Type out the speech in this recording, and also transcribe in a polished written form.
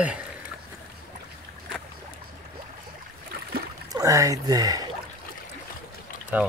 Ajde. Tamo.